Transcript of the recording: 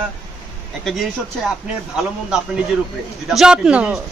একটা জিনিস হচ্ছে আপনি ভালো মন্দ আপনি নিজের উপরে, যত্ন।